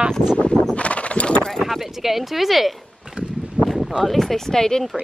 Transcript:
It's not a great habit to get into, is it? Well, at least they stayed in pretty